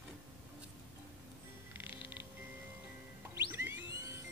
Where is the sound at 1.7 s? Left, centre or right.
Right.